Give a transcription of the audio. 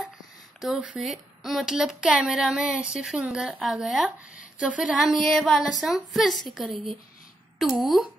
तो फिर मतलब कैमरा में ऐसे फिंगर आ गया। तो फिर हम ये वाला सम फिर से करेंगे। 2।